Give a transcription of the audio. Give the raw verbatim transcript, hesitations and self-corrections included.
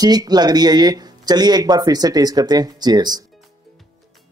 ठीक लग रही है ये। चलिए एक बार फिर से टेस्ट करते हैं। चीयर्स।